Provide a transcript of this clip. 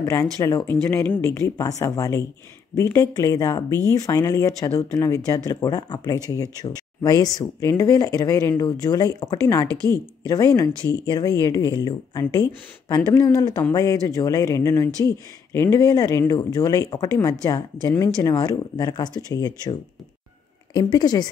బ్రాంచ్లలో engineering degree pass అవ్వాలి. BTech లేదా BE final year చదువుతున్న విద్యార్థులు కూడా అప్లై చేయొచ్చు. వయస్సు 2022 జూలై 1 నాటికి 20 నుంచి 27 ఏళ్ళు, అంటే 1995 జూలై 2 నుంచి 2002 జూలై 1 మధ్య జన్మించిన వారు దరఖాస్తు చేయొచ్చు. ఎంపిక చేసే.